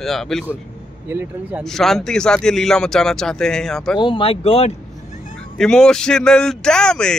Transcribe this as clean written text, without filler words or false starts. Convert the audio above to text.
हाँ, बिल्कुल। ये लिटरली शांति के साथ ये लीला मचाना चाहते हैं यहाँ पर। Oh my God, emotional damage.